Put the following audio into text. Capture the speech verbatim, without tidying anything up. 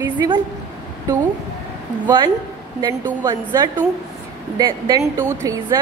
Divisible? two, one, then two ones are two, then, then two threes are.